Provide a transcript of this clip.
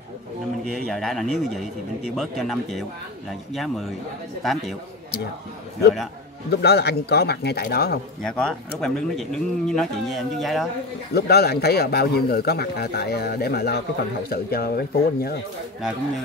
Nên bên kia giờ đã là nếu như vậy thì bên kia bớt cho 5 triệu là giá 18 triệu. Dạ. Rồi đó. Lúc đó là anh có mặt ngay tại đó không? Dạ có, lúc em đứng nói chuyện với em trước giá đó. Lúc đó là anh thấy là bao nhiêu người có mặt tại để mà lo cái phần hậu sự cho bé Phú, anh nhớ không? Là cũng như.